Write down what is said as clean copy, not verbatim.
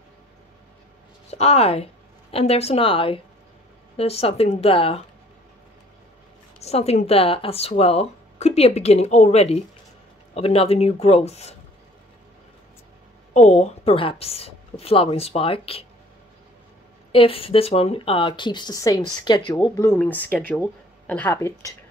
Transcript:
Eye. And there's an eye. There's something there. Something there as well. Could be a beginning already of another new growth. Or perhaps a flowering spike. If this one keeps the same schedule, blooming schedule and habit.